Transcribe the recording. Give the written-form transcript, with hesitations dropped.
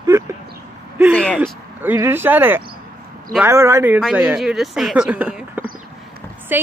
Say it. You just said it. No, Why would I need to say it? I need you to say it to me. Say.